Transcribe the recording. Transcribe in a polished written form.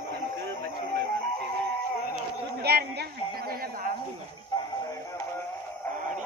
നിനക്ക് മെച്ചമുണ്ടായിരുന്നു.